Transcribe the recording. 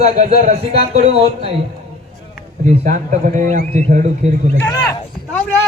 गजर रसिकांकडून होत नाही. म्हणजे शांतपणे आमचे खेळाडू खेळ खेळत.